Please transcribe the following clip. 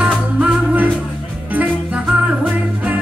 My way, take the highway.